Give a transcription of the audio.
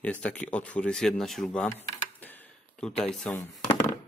Jest taki otwór, jest jedna śruba. Tutaj są.